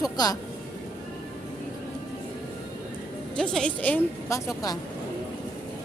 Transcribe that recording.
Pasok ka. Diyan sa SM, pasok ka.